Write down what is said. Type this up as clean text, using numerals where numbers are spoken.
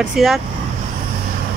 Universidad.